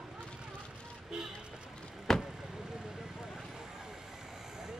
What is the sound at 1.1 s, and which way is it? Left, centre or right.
Music, centre.